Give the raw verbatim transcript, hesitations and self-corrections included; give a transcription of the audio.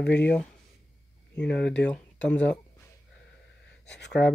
Video, you know the deal. Thumbs up, subscribe.